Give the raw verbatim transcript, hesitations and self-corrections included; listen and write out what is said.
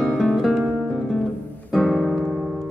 (no speech)